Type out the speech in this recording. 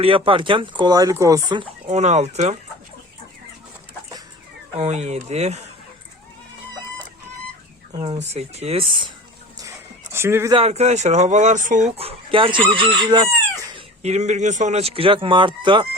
Yaparken kolaylık olsun. 16, 17, 18. Şimdi bir de arkadaşlar havalar soğuk. Gerçi bu civcivler 21 gün sonra çıkacak Mart'ta.